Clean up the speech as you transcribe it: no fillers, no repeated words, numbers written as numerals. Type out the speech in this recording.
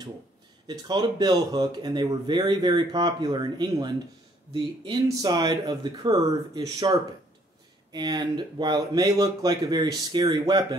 Tool. It's called a billhook, and they were very, very popular in England. The inside of the curve is sharpened. And while it may look like a very scary weapon,